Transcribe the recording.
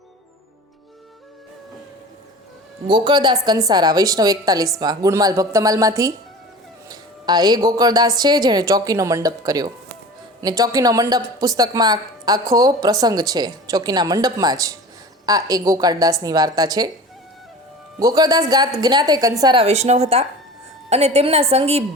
ગોકળદાસ કંસારા, વૈષ્ણવ 41માં, ગુણમાલ ભક્તમાલમાંથી. આ એ ગોકળદાસ છે જેણે ચોકીનો મંડપ કર્યો ને ચોકીનો મંડપ પુસ્તકમાં આખો પ્રસંગ છે, ચોકીના મંડપમાં જ આ એ ગોકળદાસની વાર્તા છે. ગોકળદાસ જ્ઞાતે કંસારા વૈષ્ણવ હતા અને તેમના સંગી.